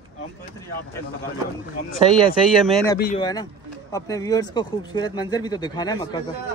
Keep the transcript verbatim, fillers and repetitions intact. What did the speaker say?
हम तो इतनी आपके इंतजार में। सही है सही है। मैंने अभी जो है ना अपने व्यूअर्स को खूबसूरत मंजर भी तो दिखाना है मक्का का।